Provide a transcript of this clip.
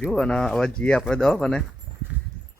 અને હવે જઈએ આપણે દવાખાને.